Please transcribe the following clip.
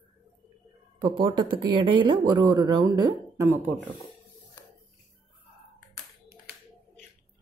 இப்போ போட்டதுக்கு இடையில ஒரு ஒரு ரவுண்டு நம்ம போட்டிருக்கோம்.